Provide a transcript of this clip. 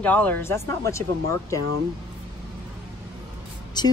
That's not much of a markdown.